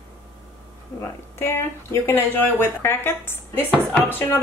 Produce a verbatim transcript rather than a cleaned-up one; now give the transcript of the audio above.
Right there. You can enjoy with crackers. This is optional.